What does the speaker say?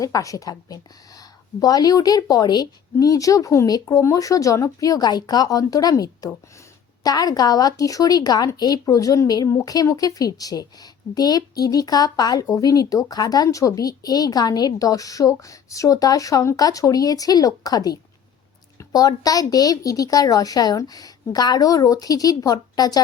পাশে থাকবেন। বলিউডের পরে নিজ ভূমে ক্রমশ জনপ্রিয় গায়িকা অন্তরা মিত্র। তার গাওয়া কিশোরী গান এই প্রজন্মের মুখে মুখে ফিরছে। দেব ইধিকা পাল অভিনীত খাদান ছবি এই গানের দর্শক শ্রোতার সংখ্যা ছড়িয়েছে লক্ষাধিক। পর্দায় দেব ইধিকার রসায়ন গাঢ় রথীজিৎ ভট্টাচার্য।